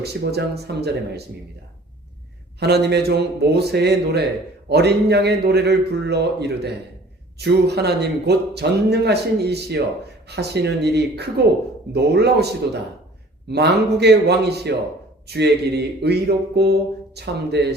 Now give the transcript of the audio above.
15장 3절의 말씀입니다. 하나님의 종 모세의 노래, 어린 양의 노래를 불러 이르되 주 하나님 곧 전능하신 이시여 하시는 일이 크고 놀라우시도다. 만국의 왕이시여 주의 길이 의롭고 참되시도다.